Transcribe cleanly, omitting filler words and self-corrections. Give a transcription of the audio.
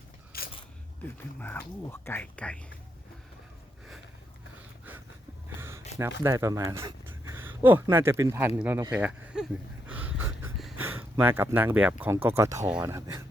เดินขึ้นมา โอ้ไก่ไก่ นับได้ประมาณ โอ้ น่าจะเป็นพันอยู่เนาะน้องแพร มากับนางแบบของกกทนะครับ